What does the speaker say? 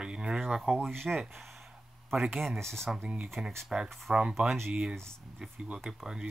And you're just like, holy shit. But again, this is something you can expect from Bungie. Is if you look at Bungie.